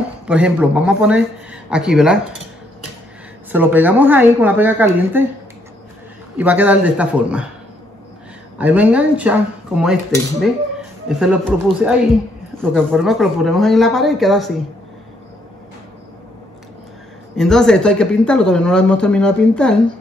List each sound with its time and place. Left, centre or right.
0.3 s speech: centre
3.5 s speech: centre
6.3 s speech: centre
8.5 s speech: centre
17.4 s speech: centre